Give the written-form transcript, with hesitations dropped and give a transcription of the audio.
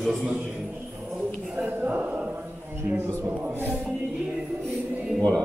J'ai lu Voilà.